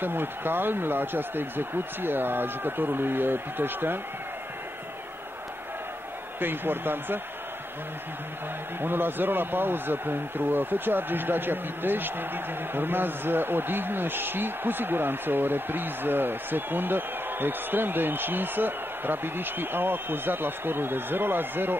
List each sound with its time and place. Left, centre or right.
0.0 s a man's voice: right
6.4 s a man's voice: right
8.8 s a man's voice: right